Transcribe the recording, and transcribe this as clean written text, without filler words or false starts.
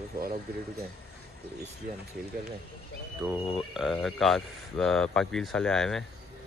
और अपग्रेड हो जाएँ, तो इसलिए हम सेल कर रहे हैं। तो कार पाक व्हील्स वाले आए हुए हैं।